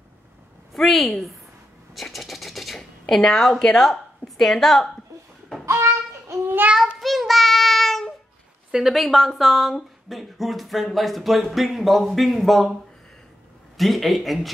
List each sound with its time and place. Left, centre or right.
0.7 s speech: centre
5.7 s child singing: right
7.0 s child singing: centre
8.7 s speech: centre
13.7 s speech: centre